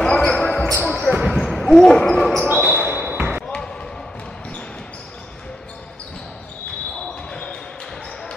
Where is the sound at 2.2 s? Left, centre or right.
Centre.